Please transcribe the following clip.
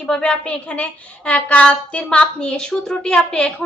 কীভাবে আপনি এখানে কাপটির মাপ নিয়ে সূত্রটি আপনি এখন।